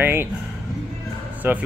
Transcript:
Right. So if you